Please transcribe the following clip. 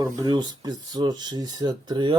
Брюс 563.